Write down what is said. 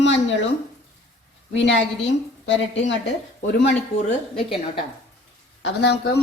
മഞ്ഞളും വിനാഗിരിയും പുരട്ടി ഇങ്ങോട്ട് 1 മണിക്കൂർ വെക്കണം കേട്ടോ. അപ്പം നമുക്ക്.